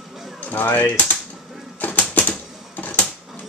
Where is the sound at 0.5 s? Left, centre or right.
Left.